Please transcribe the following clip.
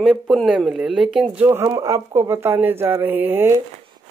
हमें पुण्य मिले। लेकिन जो हम आपको बताने जा रहे हैं।